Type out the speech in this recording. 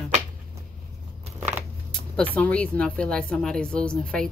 For some reason, I feel like somebody's losing faith.